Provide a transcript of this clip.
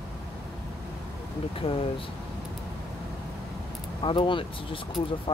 Because I don't want it to just cause a fire.